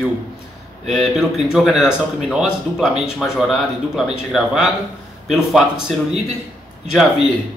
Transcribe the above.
Pelo crime de organização criminosa, duplamente majorada e duplamente agravada, pelo fato de ser o líder, de haver